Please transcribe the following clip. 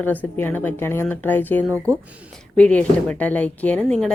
റെസിപ്പിയാണ്. പറ്റുകയാണെങ്കിൽ ഒന്ന് ട്രൈ ചെയ്ത് നോക്കൂ. വീഡിയോ ഇഷ്ടപ്പെട്ടാൽ ലൈക്ക് ചെയ്യാനും നിങ്ങളുടെ